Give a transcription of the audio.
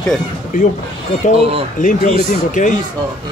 Okay. You total limp everything, okay? Yes, oh, okay.